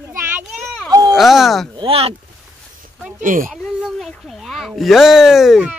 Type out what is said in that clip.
Già nhá. À. Con chúc mẹ luôn luôn mẹ khỏe. Yeah.